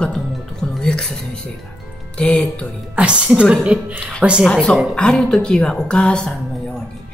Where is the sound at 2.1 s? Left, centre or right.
Centre.